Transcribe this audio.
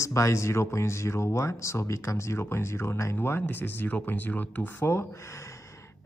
By 0.01, so become 0.091. This is 0.024.